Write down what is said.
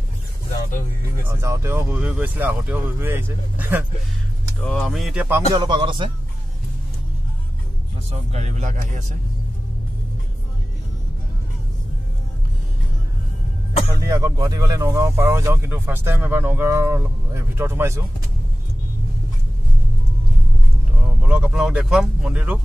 যাওঁতেও শুই শুই গৈছে। যাওঁতেও শুই শুই গৈছিলে, আহোঁতেও শুই শুই আহিছে। তো আমি এতিয়া পামগৈ, অলপ আগত আছে। চব গাড়ীবিলাক আহি আছে। এইফালেদি আগত গুৱাহাটী গ'লে নগাঁও পাৰ হৈ যাওঁ, কিন্তু ফাৰ্ষ্ট টাইম এবাৰ নগাঁৱৰ অলপ ভিতৰত সোমাইছোঁ। তো ব'লক, আপোনালোকক দেখুৱাম মন্দিৰটো।